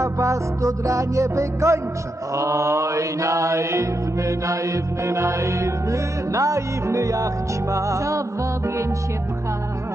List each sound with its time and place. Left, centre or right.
0.0 s music: right